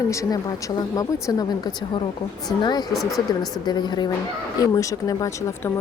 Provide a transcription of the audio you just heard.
Раніше не бачила, мабуть, це новинка цього року. Ціна їх 899 гривень. І мишок не бачила в тому.